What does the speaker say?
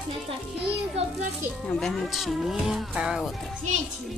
Tá aqui, eu vou por aqui. Uma bermudinha. Qual é a outra? Gente,